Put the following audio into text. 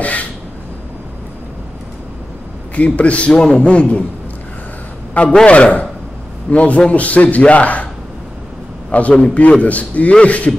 Que impressiona o mundo. Agora nós vamos sediar as Olimpíadas e este